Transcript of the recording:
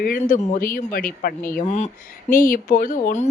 விழுந்து முறியும்படி பண்ணியும், நீ இப்பொழுது.